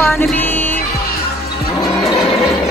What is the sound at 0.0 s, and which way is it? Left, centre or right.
Music, centre.